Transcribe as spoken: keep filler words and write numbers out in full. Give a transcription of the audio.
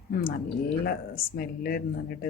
നല്ല സ്മെല്ല് വരുന്നുണ്ട് കേട്ടോ.